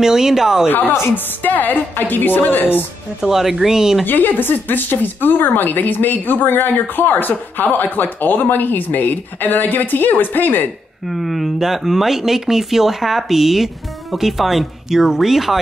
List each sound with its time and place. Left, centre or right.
0.0 s speech: centre
0.7 s a woman's voice: left
3.2 s speech: centre
4.0 s speech: left
11.1 s speech: centre